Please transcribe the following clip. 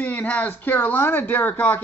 Has Carolina, Derek Hawk.